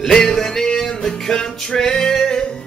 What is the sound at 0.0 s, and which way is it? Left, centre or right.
Music, centre.